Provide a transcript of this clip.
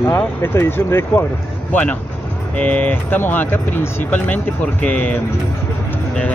A esta edición de Expoagro. Bueno, estamos acá principalmente porque desde